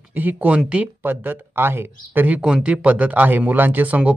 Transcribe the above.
ही कोणती पद्धत आहे? तर ही कोणती पद्धत आहे मुलांचे संगोपन?